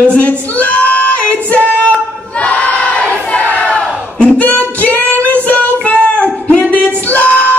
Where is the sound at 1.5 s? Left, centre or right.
Left.